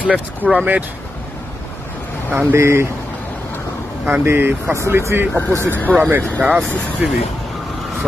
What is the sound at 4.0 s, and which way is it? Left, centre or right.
Speech, right.